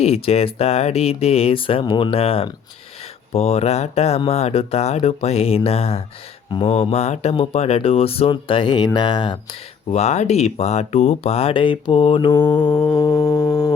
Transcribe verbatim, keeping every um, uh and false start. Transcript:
చేస్తాడి దేశమున. పోరాటమాడుతాడు పైన, మోమాటము పడడు సొంతైనా, వాడి పాటు పాడైపోను.